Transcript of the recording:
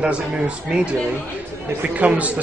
As it moves medially, it becomes the